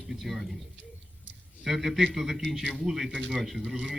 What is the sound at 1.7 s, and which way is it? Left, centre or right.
Speech, centre.